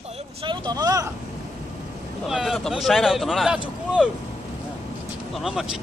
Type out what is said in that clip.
Saib lub tom no na. Tom no mas.